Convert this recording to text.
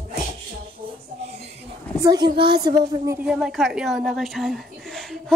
It's like impossible for me to get my cartwheel another time.